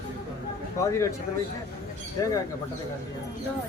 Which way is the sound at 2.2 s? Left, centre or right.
Centre.